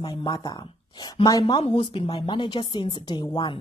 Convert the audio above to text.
My mother. My mom, who's been my manager since day one.